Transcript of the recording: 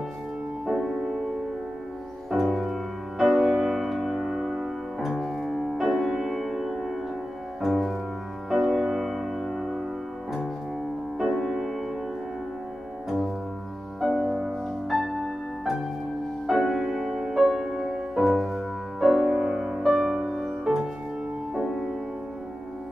(no speech)